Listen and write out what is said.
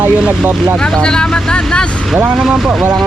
Tayo nagbablog. Maraming salamat, Nas. Wala nga naman po, wala nga.